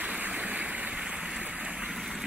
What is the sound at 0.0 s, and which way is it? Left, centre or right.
Stream, right.